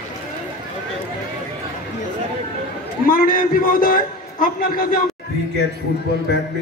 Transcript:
মাননীয় এমপি মহোদয়, আপনার কাছে cricket, football, badminton.